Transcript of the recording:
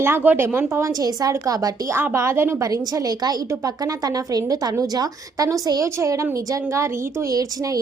ఎలాగో డెమోన్ పవన్ చేశాడు కాబట్టి ఆ బాధను భరించలేక ఇటు పక్కన తన ఫ్రెండ్ తనుజ తను సేవ్ చేయడం నిజంగా రీతు ఏడ్చిన.